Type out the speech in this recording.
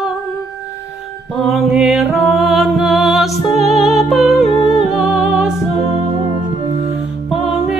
Pangeran ngasto penguasa.